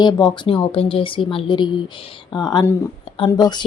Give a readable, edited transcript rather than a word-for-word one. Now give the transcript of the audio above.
బాక్స్ని ఓపెన్ చేసి మళ్ళీ అన్బాక్స్.